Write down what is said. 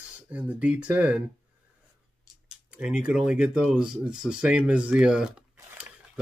And the D10, and you could only get those. It's the same as the